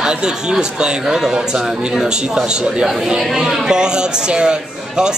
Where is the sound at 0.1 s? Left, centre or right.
Centre.